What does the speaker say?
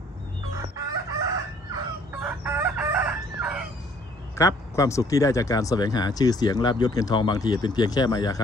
ครับความสุขที่ได้จากการแสวงหาชื่อเสียงลาภยศเงินทองบางทีเป็นเพียงแค่มายาครับ